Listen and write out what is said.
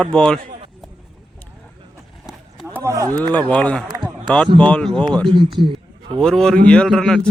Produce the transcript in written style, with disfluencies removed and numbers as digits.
பால், நல்ல பாலுங்க. Dot ball over. ஒரு ஓவருக்கு 7 ரன்.